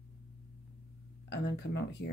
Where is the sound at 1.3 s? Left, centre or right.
Left.